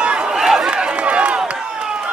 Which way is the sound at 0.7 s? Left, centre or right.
Right.